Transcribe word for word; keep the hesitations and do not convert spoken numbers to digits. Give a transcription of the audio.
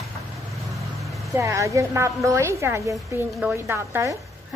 ចាយើងដោតឌុយចាយើងទាញឌុយដោតទៅ។